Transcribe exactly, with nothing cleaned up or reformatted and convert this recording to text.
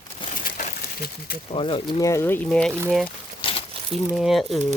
พอแล้วอีแม่เอ้ยอีแม่อีแม่ อีแม่เอ๋